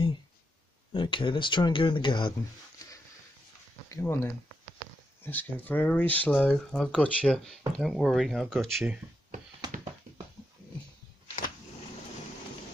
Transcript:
Okay, let's try and go in the garden. Come on then. Let's go very slow. I've got you. Don't worry, I've got you.